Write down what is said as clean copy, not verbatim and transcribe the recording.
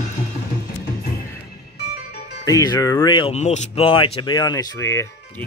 These are a real must buy, to be honest with you. You